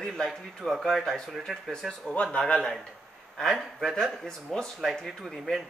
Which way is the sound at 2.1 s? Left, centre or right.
Left.